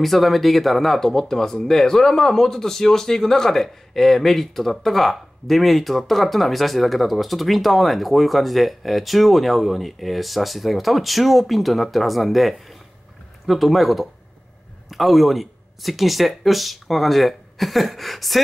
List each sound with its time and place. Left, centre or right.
0.0 s speech: centre